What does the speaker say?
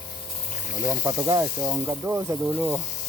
Maluwang pa to guys. So hanggang doon sa dulo.